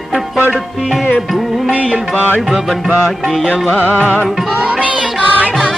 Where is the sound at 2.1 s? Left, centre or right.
Left.